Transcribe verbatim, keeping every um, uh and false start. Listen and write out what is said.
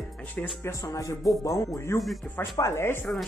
A gente tem esse personagem bobão, o Hubie, que faz palestra na